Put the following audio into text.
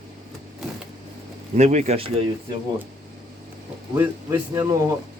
Не викашляю цього весняного.